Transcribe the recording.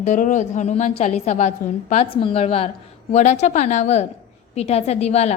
दररोज हनुमान चालिसा वाचून 5 मंगळवार वडाच्या पानावर पिठाचा दिवा.